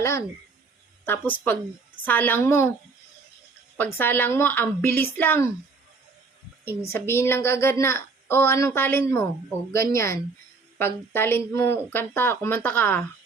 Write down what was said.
Tapos pagsalang mo, ang bilis lang. Sabihin lang agad na, "Oh, anong talent mo?" O, ganyan. Pag talent mo, kanta, kumanta ka.